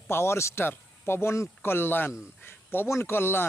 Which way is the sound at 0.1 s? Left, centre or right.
Left.